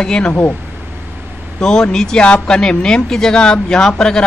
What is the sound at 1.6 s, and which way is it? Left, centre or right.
Speech, centre.